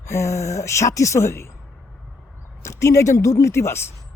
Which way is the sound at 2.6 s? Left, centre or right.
Left.